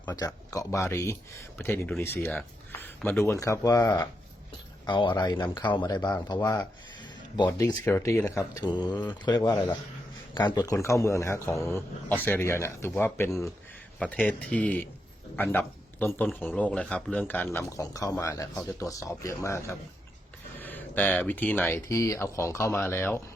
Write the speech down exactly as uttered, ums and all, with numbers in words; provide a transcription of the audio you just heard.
มาจากเกาะบาหลีประเทศอินโดนีเซีย มาดูกันครับว่าเอาอะไรนำเข้ามาได้บ้าง เพราะว่า boarding security นะครับ ถึงเขาเรียกว่าอะไรล่ะ การตรวจคนเข้าเมืองนะฮะของออสเตรเลียเนี่ยถือว่าเป็นประเทศที่อันดับต้นๆของโลกเลยครับ เรื่องการนำของเข้ามาเนี่ยเขาจะตรวจสอบเยอะมากครับ แต่วิธีไหนที่เอาของเข้ามาแล้ว